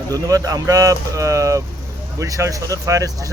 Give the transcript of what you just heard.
ধন্যবাদ। আমরা বরিশাল সদর ফায়ার স্টেশন।